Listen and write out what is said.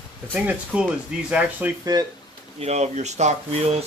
The thing that's cool is these actually fit, you know, your stock wheels.